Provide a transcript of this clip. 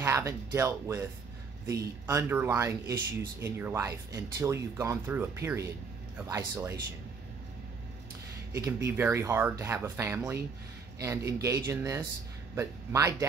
Haven't dealt with the underlying issues in your life until you've gone through a period of isolation. It can be very hard to have a family and engage in this, but my